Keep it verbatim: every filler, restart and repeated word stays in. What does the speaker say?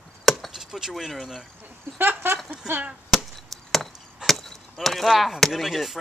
Just put your wiener in there. Ah, I'm getting hit.